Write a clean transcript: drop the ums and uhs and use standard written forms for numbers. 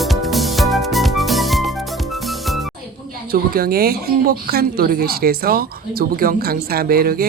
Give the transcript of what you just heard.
조부경의 행복한 노래교실에서 조부경 강사 매력에